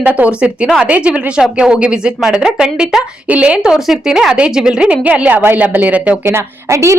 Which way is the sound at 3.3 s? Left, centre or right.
Centre.